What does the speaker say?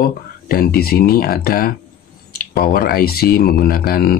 dan di sini ada power IC menggunakan